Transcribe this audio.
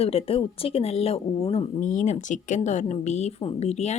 ഉച്ചയ്ക്ക് നല്ല ഊണും മീനും ചിക്കൻ തോരനും ബീഫും ബിരിയാണി.